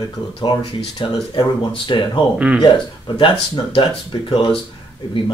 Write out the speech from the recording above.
Medical authorities tell us everyone stay at home. Yes, but that's because we